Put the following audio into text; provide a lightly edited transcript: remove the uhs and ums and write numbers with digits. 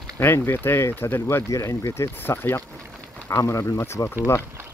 عين بيطيط، هذا الواد ديال عين بيطيط، الساقيه عامرة بالماء تبارك الله.